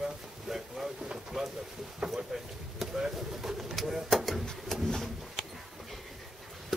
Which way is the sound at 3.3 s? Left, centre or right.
Centre.